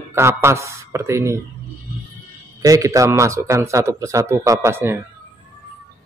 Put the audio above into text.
Kapas seperti ini. Oke, kita masukkan satu persatu kapasnya.